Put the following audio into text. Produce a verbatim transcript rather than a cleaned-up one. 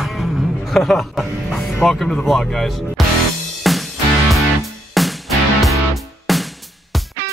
Welcome to the vlog, guys.